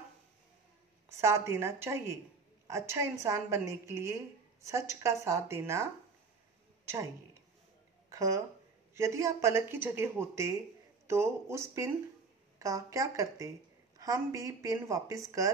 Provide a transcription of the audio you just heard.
साथ देना चाहिए। अच्छा इंसान बनने के लिए सच का साथ देना चाहिए। ख, यदि आप पलक की जगह होते तो उस पिन का क्या करते? हम भी पिन वापस कर।